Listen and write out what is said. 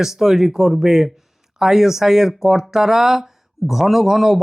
তৈরি করবে। আইএসআই এর কর্তারা ঘন ঘন।